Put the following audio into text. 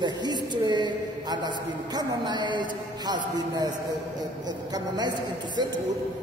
The history and has been canonized, into sainthood.